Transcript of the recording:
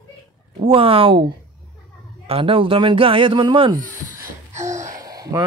Wow, ada Ultraman Gaia teman-teman.